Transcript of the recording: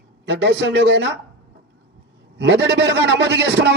Doubts ఏం లేవు. మొదటి పేరుగా నమోదు చేసుకున్న.